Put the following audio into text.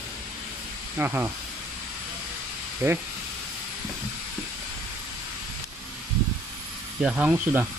Aha. Okey. Dia hangus sudah.